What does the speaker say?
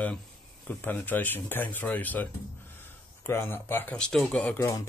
Good penetration came through, so I've ground that back. I've still got to grind